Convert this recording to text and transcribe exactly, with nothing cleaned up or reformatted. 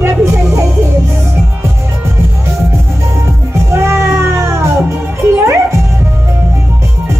Representatives. Wow! Here?